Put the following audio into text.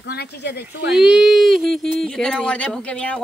Con la chicha de chuba. Yo te la guardé porque viene.